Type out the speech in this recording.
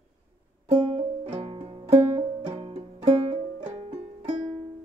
(no speech)